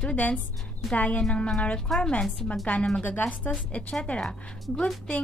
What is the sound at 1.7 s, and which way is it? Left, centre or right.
Speech, centre.